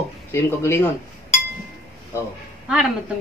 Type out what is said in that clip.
Sa imong kagalingon. Oh. Para man tong.